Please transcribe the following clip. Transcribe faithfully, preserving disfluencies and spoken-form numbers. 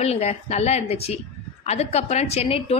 லெவலுங்க, நல்லா இருந்துச்சு. அதுக்கப்புறம் சென்னை.